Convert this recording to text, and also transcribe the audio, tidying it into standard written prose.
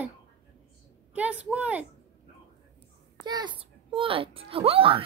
Guess what? Guess what?